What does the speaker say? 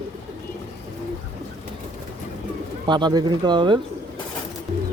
পাটা বেগুনি কালারের।